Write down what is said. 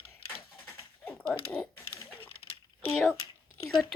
이거는 이렇게 이것도.